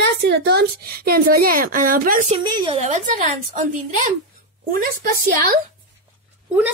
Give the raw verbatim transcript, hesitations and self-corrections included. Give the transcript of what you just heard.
Gràcies a tots i ens veiem en el pròxim vídeo de Bets de Grans, on tindrem un especial, un.